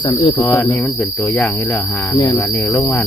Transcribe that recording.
ซั่น เออ เพราะว่านี่มันเป็นตัวอย่างอยู่แล้ว 5 แม่น วันนี้ลงมา